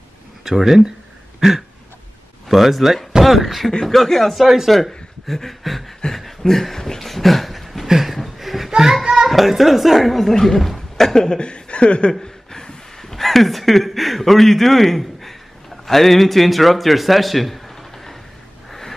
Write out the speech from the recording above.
Jordan? Buzz Light. Oh, okay, I'm sorry, sir. I'm so sorry, Buzz Lightyear. What were you doing? I didn't mean to interrupt your session.